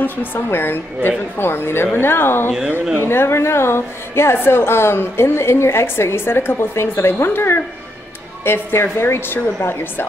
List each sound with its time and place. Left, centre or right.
0.0 s a woman's voice: left